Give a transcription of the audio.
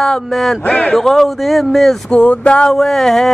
Duqowdii misku daawehe.